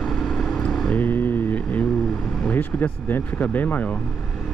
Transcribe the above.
E o risco de acidente fica bem maior.